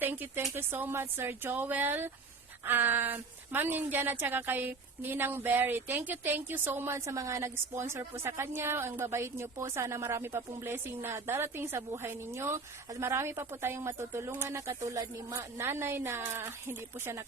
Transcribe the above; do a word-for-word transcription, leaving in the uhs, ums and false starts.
Thank you, thank you so much, Sir Joel. Um, Ma'am Ninjan at saka kay Ninang Berry. Thank you, thank you so much sa mga nag-sponsor po sa kanya. Ang babait niyo po. Sana marami pa pong blessing na darating sa buhay ninyo. At marami pa po tayong matutulungan na katulad ni Ma- Nanay na hindi po siya.